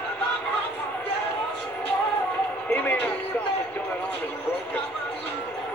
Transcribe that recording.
He may not stop until that arm is broken.